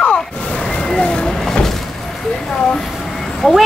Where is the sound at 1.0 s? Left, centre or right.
Left.